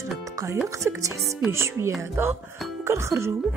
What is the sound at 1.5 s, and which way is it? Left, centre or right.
Speech, right.